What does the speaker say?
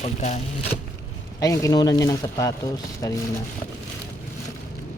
Pagkain. Ay, yung kinunan niya ng sapatos kanina.